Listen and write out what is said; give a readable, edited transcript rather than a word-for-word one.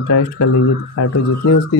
Test कर लीजिए। Auto जितनी उसकी।